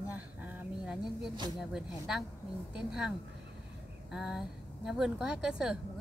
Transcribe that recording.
Mình là nhân viên của nhà vườn Hải Đăng, mình tên Hằng. Nhà vườn có hai cơ sở, một.